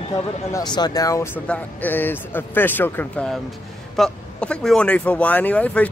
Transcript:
Covered and that side now, so that is official confirmed. But I think we all knew for a while anyway. For those